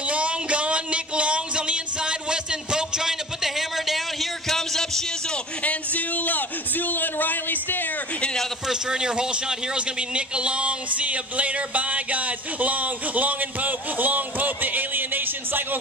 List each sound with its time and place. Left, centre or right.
0.0 s music: right; by 5.0 s centre
5.6 s a man's voice: left
8.6 s a man's voice: centre; by 15.8 s right